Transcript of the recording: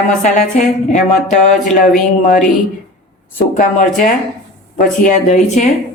મસાલા છે, એમાં તજ, લવિંગ, મરી, સૂકા મરચાં, પછી આ દહીં છે.